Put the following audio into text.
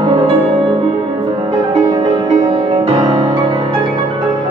(no speech)